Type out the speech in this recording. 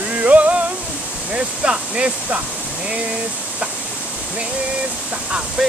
Nästa, nästa, nästa, nästa.